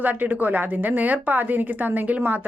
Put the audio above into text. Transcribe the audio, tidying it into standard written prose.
തട്ടിയെടുക്കുമല്ലോ, അതിന്റെ നേർപാതി എനിക്ക് തന്നെങ്കിൽ മാത്രമേ.